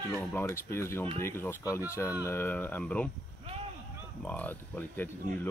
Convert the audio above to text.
Natuurlijk nog belangrijke spelers die ontbreken, zoals Kalinic en Brom. Maar de kwaliteit die er nu